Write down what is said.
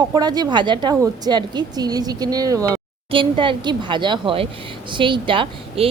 পকোড়া যে ভাজাটা হচ্ছে আর কি, চিলি চিকেনের চিকেনটা আর কি ভাজা হয় সেইটা।